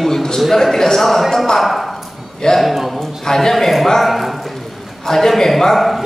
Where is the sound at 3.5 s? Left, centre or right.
Centre.